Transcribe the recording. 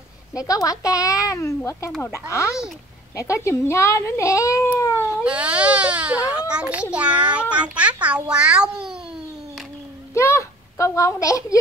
Mẹ có quả cam màu đỏ. Mẹ có chùm nho nữa nè. À, con biết rồi, con cá cầu vồng. Chứ, cầu vồng đẹp dữ.